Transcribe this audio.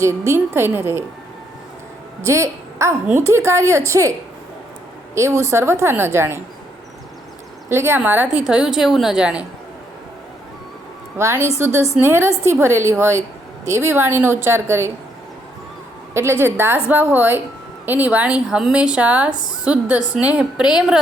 દીન થઈને રહે. જે આ હુંથી કાર્ય છે એવું સર્વથા ન જાણે, એટલે કે આ મારાથી થયું છે એવું ન જાણે. વાણી શુદ્ધ સ્નેહરસથી ભરેલી હોય તેવી વાણીનો ઉચ્ચાર કરે. એટલે જે દાસભાવ હોય એની વાણી હંમેશા શુદ્ધ સ્નેહ પ્રેમ.